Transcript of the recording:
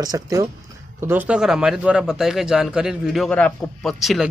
सकते हो। तो दोस्तों अगर हमारे द्वारा बताई गई जानकारी वीडियो अगर आपको अच्छी लगी।